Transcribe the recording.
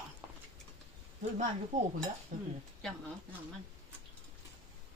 ซื้อบ้านอยู่ผู้คุณแล้ว จำเอาน้ำมัน